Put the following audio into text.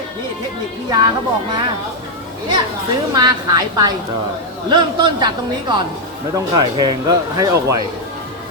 นี่เทคนิคพี่ยาเขาบอกมา เนี่ยซื้อมาขายไป ใช่ เริ่มต้นจากตรงนี้ก่อน ไม่ต้องขายแพงก็ให้ออกไว